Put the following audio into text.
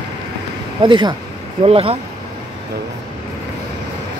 O dikha, nolakha.